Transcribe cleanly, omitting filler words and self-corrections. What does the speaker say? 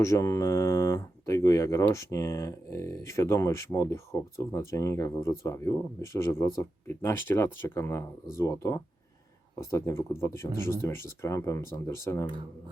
Poziom tego, jak rośnie świadomość młodych chłopców na treningach we Wrocławiu. Myślę, że Wrocław 15 lat czeka na złoto. Ostatnio w roku 2006 jeszcze z Krampem, z Andersenem.